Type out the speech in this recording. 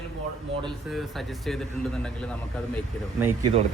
Models suggest ചെയ്തിട്ടുണ്ടെന്നുണ്ടെങ്കിൽ നമുക്കത് make ചെയ്ത് കൊടുക്കാം. മേക്ക് ചെയ്ത് കൊടുക്കാം.